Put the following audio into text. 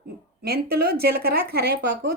మెంతులు, జీలకర్ర, కరివేపాకు.